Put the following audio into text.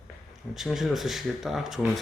침실로 쓰시기에 딱 좋은.